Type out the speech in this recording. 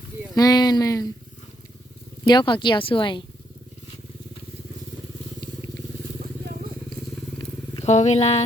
แม่นแม่น เดี๋ยวขอเกี่ยวช่วย ขอเวลา